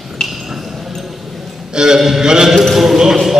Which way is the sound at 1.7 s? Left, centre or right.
Right.